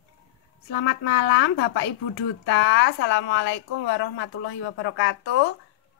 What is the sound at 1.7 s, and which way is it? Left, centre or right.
A woman's voice, left.